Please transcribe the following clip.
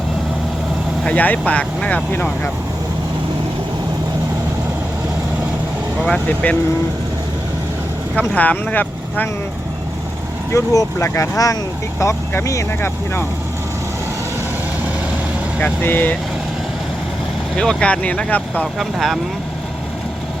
ขยายปากนะครับพี่น้องครับ เพราะว่าสิเป็น คำถามนะครับทั้ง YouTube และก็ทั้ง TikTok ก็มีนะครับพี่น้อง ก็สิ ถือโอกาสนี้นะครับ ตอบคำถาม